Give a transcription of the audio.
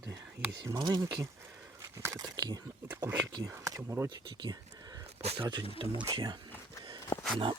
Є і маленькі. Це такі кущики в цьому році тільки посаджені, тому ще вона.